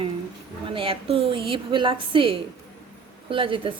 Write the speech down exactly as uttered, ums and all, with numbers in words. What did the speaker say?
মানে এত ইয়েভাবে লাগছে, খোলা যেতেছে।